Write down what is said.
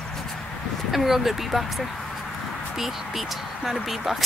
I'm a real good beatboxer. Beat, not a beatboxer.